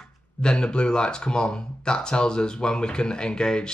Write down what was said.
Then the blue lights come on. That tells us when we can engage.